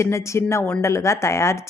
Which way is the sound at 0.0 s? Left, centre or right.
Left.